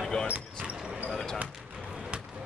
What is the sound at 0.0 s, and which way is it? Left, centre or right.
Basketball bounce, centre.